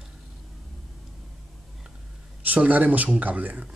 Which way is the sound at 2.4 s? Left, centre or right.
Right.